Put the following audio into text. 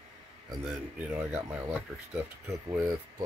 And then, you know, I got my electric stuff to cook with.